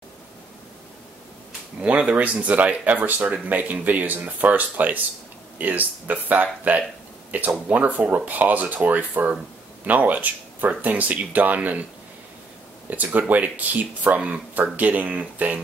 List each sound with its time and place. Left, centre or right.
1.8 s speech: right
12.9 s speech: right